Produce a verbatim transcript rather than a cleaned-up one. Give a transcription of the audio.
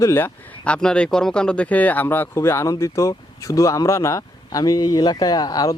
আলহামদুলিল্লাহ, আপনার এই কর্মকাণ্ড দেখে আমরা খুবই আনন্দিত। শুধু আমরা না, আমি এই এলাকায় আরও।